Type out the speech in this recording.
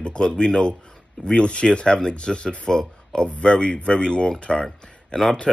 Because we know real shares haven't existed for a very, very long time. And I'm telling